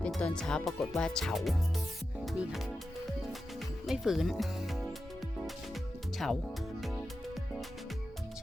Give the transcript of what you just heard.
เป็นตอนเช้าปรากฏว่าเฉา นี่ค่ะ ไม่ฝืน เฉา